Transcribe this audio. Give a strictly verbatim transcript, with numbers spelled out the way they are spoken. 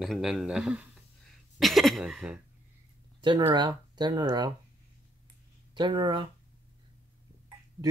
No, no, no. No, no, no. Turn around, turn around. Turn around.